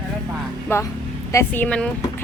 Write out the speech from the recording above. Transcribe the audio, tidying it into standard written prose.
บอแต่สีมัน